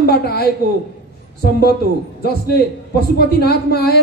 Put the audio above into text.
आएको सम्बत हो, जसले पशुपतिनाथमा आएर।